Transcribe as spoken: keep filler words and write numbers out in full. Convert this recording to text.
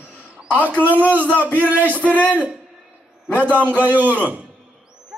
Aklınızla birleştirin ve damgayı vurun.